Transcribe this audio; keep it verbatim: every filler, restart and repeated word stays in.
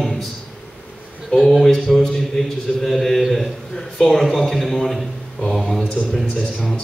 Always posting pictures of their baby. Four o'clock in the morning. Oh, my little princess can't.